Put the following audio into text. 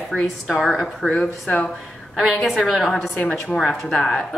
Jeffree Star approved. So, I mean, I guess I really don't have to say much more after that. But